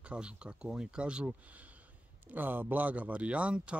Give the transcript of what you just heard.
Kažu kako oni kažu, blaga varijanta.